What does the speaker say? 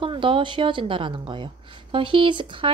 더 쉬워진다라는 거예요. 그래서 he is kind.